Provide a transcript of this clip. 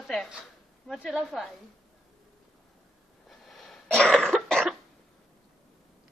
Te, ma ce la fai?